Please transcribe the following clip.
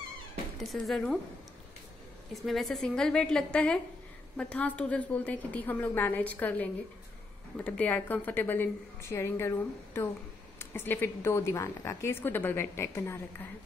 This is the room. इसमें वैसे single bed लगता है, बट हाँ स्टूडेंट्स बोलते हैं कि दी हम लोग मैनेज कर लेंगे, मतलब they are comfortable in sharing the room, तो इसलिए फिर दो दीवान लगा के इसको double bed type बना रखा है।